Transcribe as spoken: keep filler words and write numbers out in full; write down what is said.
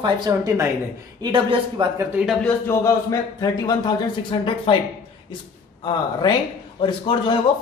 पाँच सौ उन्यासी है। E W S की बात करें तो E W S जो होगा उसमें thirty one thousand six hundred five इस रैंक और स्कोर जो है वो।